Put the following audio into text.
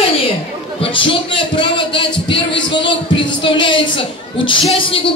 Почетное право дать первый звонок предоставляется участнику.